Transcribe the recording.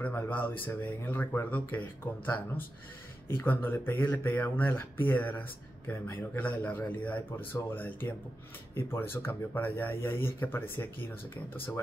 Malvado y se ve en el recuerdo que es con Thanos, y cuando le pegue, le pega una de las piedras, que me imagino que es la de la realidad y por eso, o la del tiempo, y por eso cambió para allá, y ahí es que aparecía aquí, no sé qué. Entonces, bueno.